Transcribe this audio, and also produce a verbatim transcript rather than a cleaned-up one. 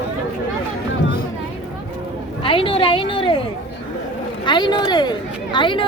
ஐநூறு ஐநூறு ஐநூறு ஐநூறு.